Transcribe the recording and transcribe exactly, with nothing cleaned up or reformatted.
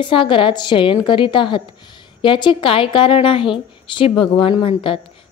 सागरात शयन करीत आहात. याचे काय कारण आहे? श्री भगवान म्हणतात.